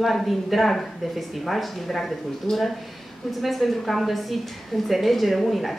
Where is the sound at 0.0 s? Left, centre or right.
Centre.